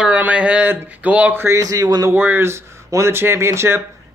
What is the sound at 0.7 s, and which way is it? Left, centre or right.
Speech, centre.